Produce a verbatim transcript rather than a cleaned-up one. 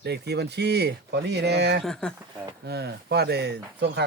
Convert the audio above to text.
เลขที่บัญชีพอลี่แน่ ครับ เออพ่อได้ส่งค่า